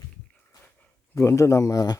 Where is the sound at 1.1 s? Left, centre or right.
Left.